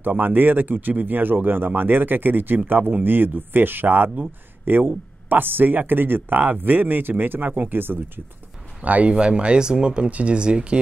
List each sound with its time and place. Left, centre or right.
0.0 s speech: right
7.4 s speech: right
7.7 s speech: right
8.8 s speech: right
9.1 s speech: right